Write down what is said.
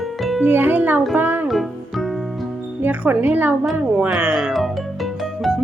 เลียให้เราบ้าง เลียขนให้เราบ้าง ว้าว